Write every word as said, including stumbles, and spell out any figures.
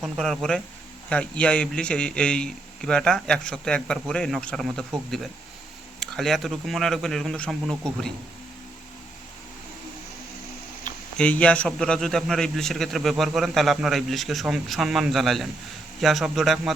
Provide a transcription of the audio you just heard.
অঙ্কন করার পরে ইয়া ইয়া ইবলিশ এই এই কিবাটা একশত একবার পরে এই নকশার মধ্যে ফুঁক দিবেন। খালি এতটুকু মনে রাখবেন, এটা কিন্তু সম্পূর্ণ কুফরি। এই ইয়া শব্দটা যদি আপনারা ইবলিশের ক্ষেত্রে ব্যবহার করেন তাহলে আপনারা ইবলিশকে সম্মান জানাইলেন। ইয়া শব্দটা একমাত্র।